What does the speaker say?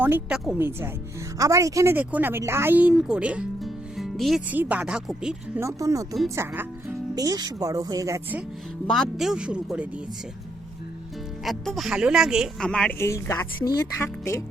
অনেকটা কমে যায়। আবার এখানে দেখুন আমি লাইন করে দিয়েছি বাঁধাকপির নতুন নতুন চারা, বেশ বড় হয়ে গেছে, বাঁধতেও শুরু করে দিয়েছে। এত ভালো লাগে আমার এই গাছ নিয়ে থাকতে।